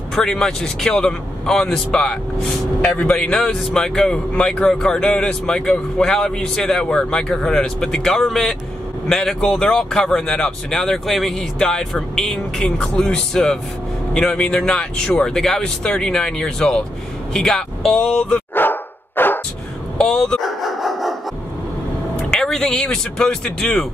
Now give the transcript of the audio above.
Pretty much just killed him on the spot. Everybody knows it's myocarditis, however you say that word, myocarditis. But the government, medical, they're all covering that up. So now they're claiming he's died from inconclusive. You know what I mean? They're not sure. The guy was 39 years old. He got all the everything he was supposed to do.